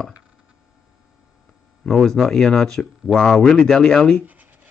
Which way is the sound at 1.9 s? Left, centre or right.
Centre.